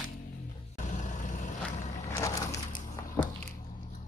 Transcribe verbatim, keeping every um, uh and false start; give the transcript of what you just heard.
(no speech)